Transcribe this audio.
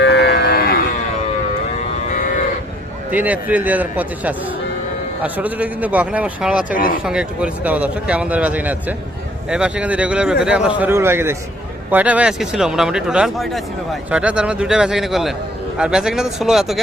3 April 2025 আছে। আর ছোটো ছোটো কিন্তু বকনা এবং ষাঁড় বাচ্চাগুলির সঙ্গে একটু পরিচিত হবো দর্শক, কেমন দরে বেচা কিনা হচ্ছে। এই পাশে কিন্তু রেগুলার ব্যাপারে আমরা শরীফুল ভাইকে দেখছি। কয়টা ভাই আজকে ছিল মোটামুটি টোটাল? ছয়টা ছিল ভাই। ছয়টা, তার মধ্যে দুইটা বেচা কিনা করলেন। আর বেচা কিনা তো স্লো এত।